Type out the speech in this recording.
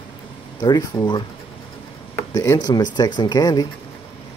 34. The infamous Texan Candy.